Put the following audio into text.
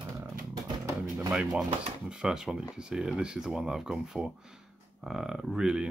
I mean, the main ones, the first one that you can see here, this is the one that I've gone for. Really